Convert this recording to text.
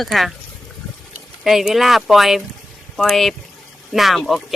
ค่ะ ได้เวลาปล่อยน้ำออก